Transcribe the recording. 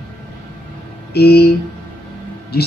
A.